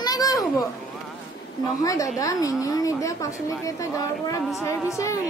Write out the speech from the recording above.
কেনেকৈ হ'ব? নহয় দাদা, মিনিয়ে নিদিয়া পাচলিকেইটা গাঁৱৰ পৰা বিচাৰি বিচাৰি।